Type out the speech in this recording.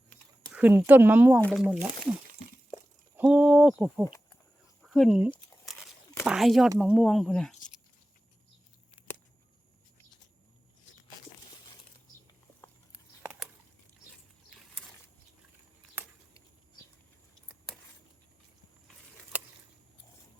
ขึ้นต้นมะม่วงไปหมดแล้ว โห โห โห ขึ้นปลายยอดมะม่วงพุ้นน่ะ